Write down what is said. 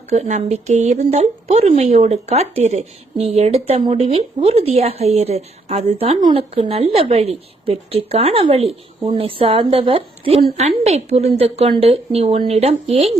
நம்பிக்கை இருந்தால் பொறுமையோடு காத்திரு. நீ எடுத்த முடிவில் உறுதியாக இரு. அதுதான் உனக்கு நல்ல வழி, வெற்றிக்கான வழி. உன்னை சார்ந்தவர் உன் அன்பை புரிந்து கொண்டு நீ உன்னிடம் ஏன்